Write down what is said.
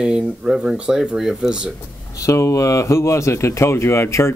Reverend Claverie a visit. So who was it that told you our church